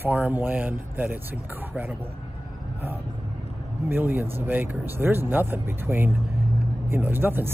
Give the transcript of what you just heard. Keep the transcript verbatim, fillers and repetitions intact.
Farmland that it's incredible. Um, millions of acres. There's nothing between, you know, there's nothing.